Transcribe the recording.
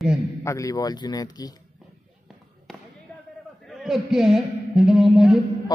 अगली बॉल जुनैद की। किया है फील्डर मौजूद।